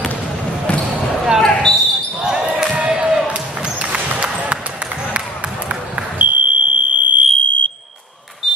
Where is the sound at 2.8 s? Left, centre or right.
Right.